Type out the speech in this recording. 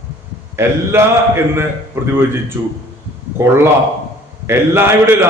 എല്ലാ എന്ന് പ്രതിവചിച്ചു. കൊള്ളാം, എല്ലായുടെ.